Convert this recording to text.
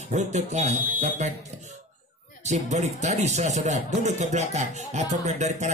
Untuk pemain simbolik tadi saudara mundur ke belakang. Pemain dari para.